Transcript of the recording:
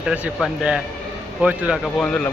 Internship ಅಂದೆ ಪೋಯ್ತುಲಕ ಪೋಂದುಲ್ಲ.